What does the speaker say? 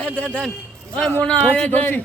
দেন দেন। ওই মোনা। ধরছি, ধরছি।